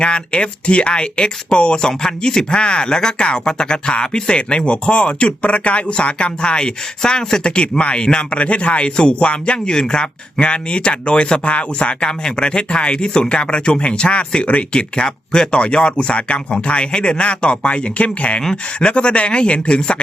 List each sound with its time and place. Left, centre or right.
0.0 s speech: left
1.9 s speech: centre